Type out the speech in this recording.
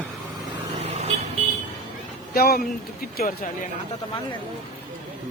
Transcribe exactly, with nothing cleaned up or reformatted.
तेव्हा किती वर्ष आली आणि आता तर मानले.